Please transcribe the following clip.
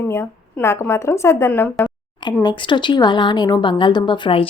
నాకు మాత్రం సద్దన్నం. And next వచ్చి ఇవాళ నేను బంగాళదుంప ఫ్రై.